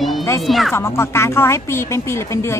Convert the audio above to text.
ได้สโมสรมากอดการเขาให้ปีเป็นปีหรือเป็นเดือน